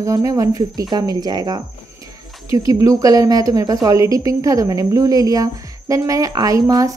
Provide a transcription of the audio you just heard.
में 150 का मिल जाएगा। क्योंकि ब्लू कलर में है तो मेरे पास ऑलरेडी पिंक था तो मैंने ब्लू ले लिया। Then मैंने आई मास्क।